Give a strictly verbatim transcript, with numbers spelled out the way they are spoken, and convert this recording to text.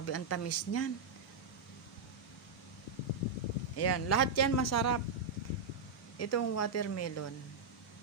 Ang tamis niyan. Ayan, lahat yan masarap. Itong watermelon.